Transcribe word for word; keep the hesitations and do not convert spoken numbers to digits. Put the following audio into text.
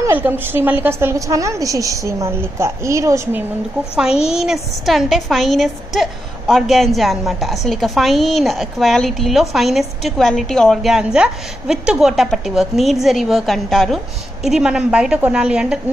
Welcome to Sri Mallika's Telugu channel. This is Sri Mallika. ఈ రోజు మీ ముందుకు finest అంటే ఫైనెస్ట్ ఆర్గాన్జా అనమాట. అసలు ఇక ఫైన్ క్వాలిటీలో finest quality organza with gota patti work, neat zari work అంటారు. ఇది మనం బయట కొనాలి అంటే.